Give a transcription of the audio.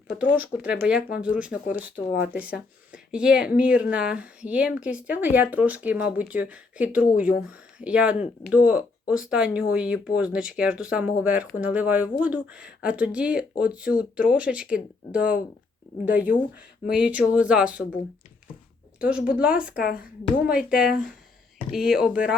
Потрошку треба, як вам зручно користуватися. Є мірна ємкість, але я трошки, мабуть, хитрую. Я до останнього її позначки, аж до самого верху наливаю воду, а тоді оцю трошечки додаю миючого засобу. Тож, будь ласка, думайте і обирайте.